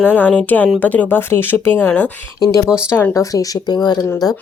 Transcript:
450 രൂപ free shipping ആണ്. India പോസ്റ്റാണ് കേട്ടോ ഫ്രീ ഷിപ്പിംഗ് വരുന്നത്.